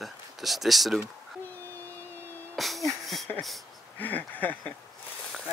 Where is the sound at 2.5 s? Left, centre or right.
Centre.